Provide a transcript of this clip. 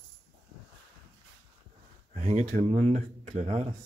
Jeg henger til og med noen nøkler her, altså.